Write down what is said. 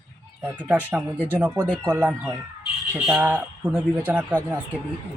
Total সুনামগঞ্জের জনপদের কল্যাণ হয়, সেটা পুনর্বিবেচনা করার জন্য আজকে।